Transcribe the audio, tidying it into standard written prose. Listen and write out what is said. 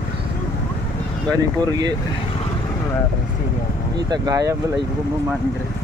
ꯃꯅꯤꯄꯨꯔꯒꯤ ꯃꯤ ꯇꯪꯈꯥꯏ ꯑꯃ ꯂꯩꯕꯒꯨꯝꯕ ꯃꯥꯟꯈ꯭ꯔꯦ꯫